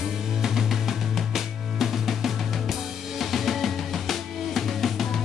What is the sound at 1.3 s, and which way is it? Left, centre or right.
Drum, centre.